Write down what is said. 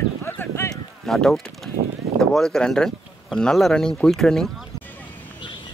Not out. இந்த பாலுக்கு 2 run. ஒரு நல்ல running, quick running.